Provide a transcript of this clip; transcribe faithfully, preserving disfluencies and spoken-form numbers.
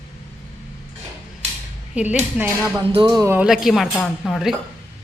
ಇಲ್ಲಿ ನಯನ ಬಂದು ಅವಲಕ್ಕಿ ಮಾಡ್ತಾವಂತ ನೋಡ್ರಿ.